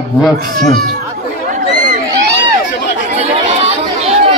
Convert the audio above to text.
बक्षीस.